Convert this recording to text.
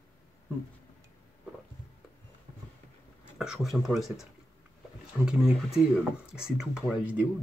Je confirme pour le 7. Donc, eh bien, écoutez, c'est tout pour la vidéo.